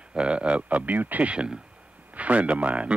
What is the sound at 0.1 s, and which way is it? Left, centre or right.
A man's voice, right.